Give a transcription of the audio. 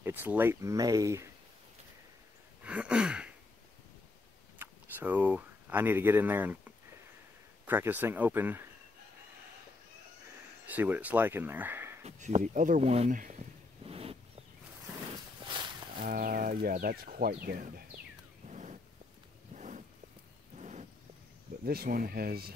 It's late May. So I need to get in there and crack this thing open, see what it's like in there. See the other one, yeah, that's quite dead. But this one has